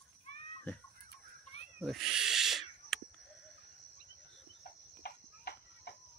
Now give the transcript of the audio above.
Uish.